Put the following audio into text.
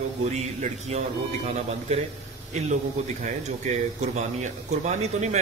गोरी लड़कियां और वो दिखाना बंद करें, इन लोगों को दिखाएं जो कि कुर्बानी, कुर्बानी तो नहीं, मैं।